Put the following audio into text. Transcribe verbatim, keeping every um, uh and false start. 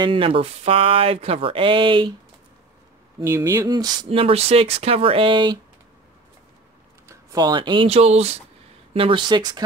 Number five, cover A. New Mutants, number six, cover A. Fallen Angels, number six,